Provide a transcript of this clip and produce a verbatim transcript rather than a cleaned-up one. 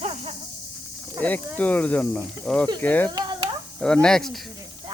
একটুর জন্য। ওকে, এবার নেক্সট।